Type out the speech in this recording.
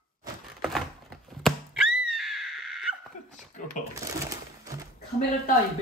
시끄러워. 카메라 따위.